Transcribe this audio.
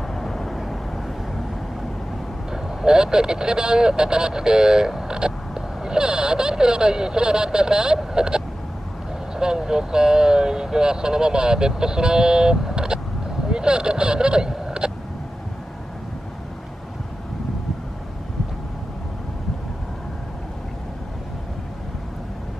表1番頭付け。1番頭付け了解、1番回ってください。1番了解ではそのままデッドスロー。1番デッドスロー了解。